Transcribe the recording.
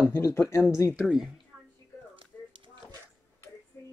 He just put MZ3.